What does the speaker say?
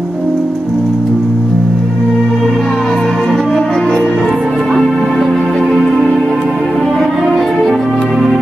(no speech)